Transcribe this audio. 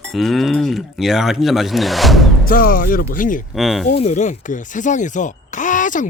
이야, 진짜 맛있네요. 자, 여러분, 형님. 응. 오늘은 그 세상에서 가장